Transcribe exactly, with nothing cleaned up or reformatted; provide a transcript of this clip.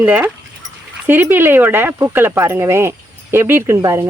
இந்த சிறுபீளையோட பூக்களை பாருங்கவே, எப்படி இருக்குன்னு பாருங்க.